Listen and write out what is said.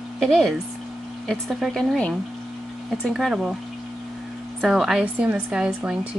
It is. It's the frickin' ring. It's incredible. So I assume this guy is going to